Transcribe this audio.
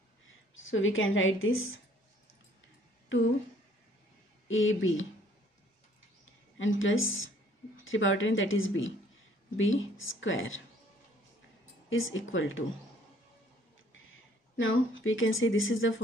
So we can write this 2ab and plus 3 power 10, that is b, b square is equal to. Now we can say this is the